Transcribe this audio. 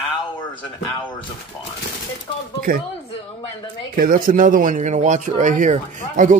Hours and hours of fun. It's called Balloon Zoom, and the Okay, that's another one. You're going to watch it right here. I'll go.